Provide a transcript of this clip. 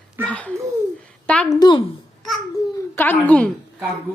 তাকদুম কাকগুং।